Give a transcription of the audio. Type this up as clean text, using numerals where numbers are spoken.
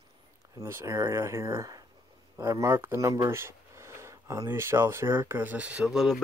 In this area here, I marked the numbers on these shelves here because this is a little bit.